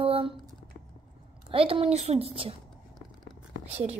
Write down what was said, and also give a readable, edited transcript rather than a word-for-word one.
Поэтому не судите. Серьезно.